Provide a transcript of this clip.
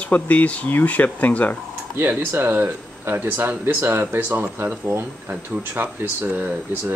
What these U-shaped things are? Yeah, these are design. These are based on the platform and to trap this.